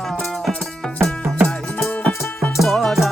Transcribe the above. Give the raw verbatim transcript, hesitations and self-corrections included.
যাইও।